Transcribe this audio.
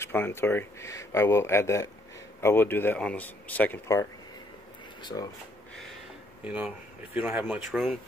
Explanatory. I will add that. I will do that on the second part. So, you know, if you don't have much room,